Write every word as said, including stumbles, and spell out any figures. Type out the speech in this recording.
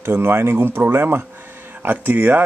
Entonces no hay ningún problema. Actividad.